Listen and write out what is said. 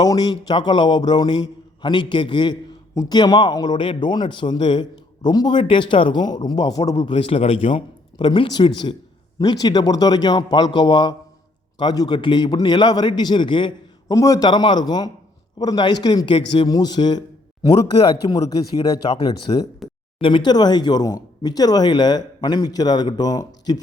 Brownie, choco lava brownie, honey cake, முக்கியமாக அவங்களுடைய doughnuts வந்து ரொம்பவே டேஸ்ட்டாக இருக்கும். ரொம்ப அஃபோர்டபுள் ப்ரைஸில் கிடைக்கும். அப்புறம் milk sweets, milk ஸ்வீட்டை பொறுத்த வரைக்கும் பால்கோவா, காஜு கட்லி இப்படின்னு எல்லா வெரைட்டிஸும் இருக்குது. ரொம்பவே தரமாக இருக்கும். அப்புறம் இந்த ice cream cakes, mousse, முறுக்கு, அச்சு முறுக்கு, சீடை, சாக்லேட்ஸு. இந்த மிச்சர் வகைக்கு வருவோம். மிச்சர் வகையில் மணி மிக்சராக இருக்கட்டும், சிப்ஸ்.